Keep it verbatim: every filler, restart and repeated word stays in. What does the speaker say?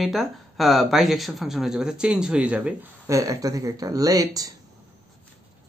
এটা বাইজেকশন ফাংশন হয়ে যাবে, চেঞ্জ হয়ে যাবে একটা থেকে একটা। লেট।